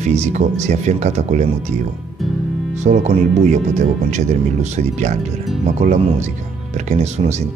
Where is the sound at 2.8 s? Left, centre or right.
Right.